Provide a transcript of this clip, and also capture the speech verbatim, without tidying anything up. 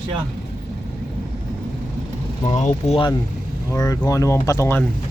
Siya. Mga upuan or kung ano mang patungan.